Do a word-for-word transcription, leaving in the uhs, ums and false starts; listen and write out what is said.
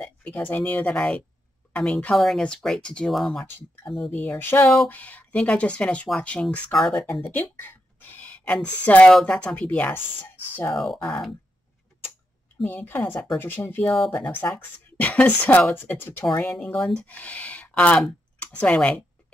Because I knew that I, I mean, coloring is great to do while I'm watching a movie or show. I think I just finished watching Scarlet and the Duke. And so that's on P B S. So, um, I mean, it kinda has that Bridgerton feel, but no sex. So it's, it's Victorian England. Um, so anyway,